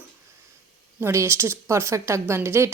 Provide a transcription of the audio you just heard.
ನೋಡಿ ಎಷ್ಟು ಪರ್ಫೆಕ್ಟಾಗಿ ಬಂದಿದೆ.